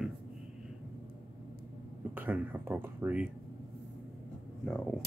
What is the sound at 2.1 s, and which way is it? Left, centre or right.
Speech, centre.